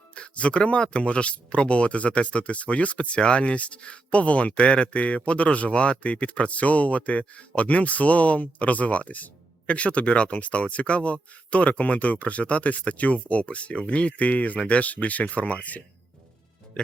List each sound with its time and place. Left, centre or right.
0.1 s speech: left